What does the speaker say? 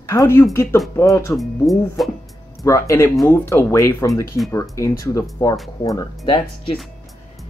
How do you get the ball to move, bro? And it moved away from the keeper into the far corner. That's just...